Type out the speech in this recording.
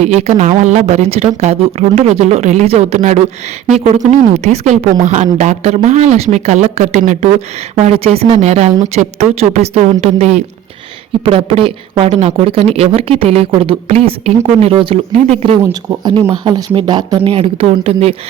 ఇక నా వల్ల భరించడం కాదు, 2 రోజుల్లో రిలీజ్ అవుతున్నాడు, నీ కొడుకుని నువ్వు తీసుకెళ్ళిపో మహా అని డాక్టర్ మహాలక్ష్మి కళ్ళకు కట్టినట్టు వాడు చేసిన నేరాలను చెప్తూ చూపిస్తూ ఉంటుంది. ఇప్పుడప్పుడే వాడు నా కొడుకని ఎవరికీ తెలియకూడదు, ప్లీజ్ ఇంకొన్ని రోజులు నీ దగ్గరే ఉంచుకో అని మహాలక్ష్మి డాక్టర్ని అడుగుతూ ఉంటుంది.